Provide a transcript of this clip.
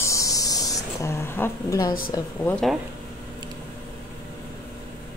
A half glass of water.